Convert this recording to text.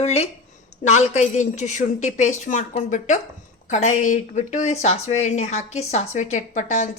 ಈರುಳ್ಳಿ, 4-5 ಇಂಚು ಶುಂಠಿ ಪೇಸ್ಟ್ ಮಾಡ್ಕೊಂಡ್ಬಿಟ್ಟು ಕಡಾಯಿ ಇಟ್ಬಿಟ್ಟು ಸಾಸಿವೆ ಎಣ್ಣೆ ಹಾಕಿ ಸಾಸಿವೆ ಚಟ್ಪಟ ಅಂತ.